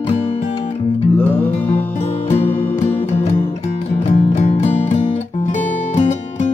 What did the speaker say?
Love.